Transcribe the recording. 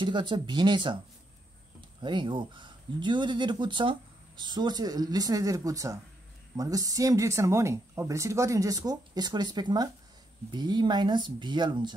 कति छ? भी नै छ है। हो, यो यतातिर कुद्छ, सोर्स लिसनर यतातिर कुद्छ भनेको सेम डिरेक्सन भयो नि। अब भेलोसिटी कति हुन्छ यसको रेस्पेक्टमा? भी माइनस भिएल हुन्छ।